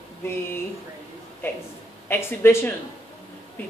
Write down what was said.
The exhibition.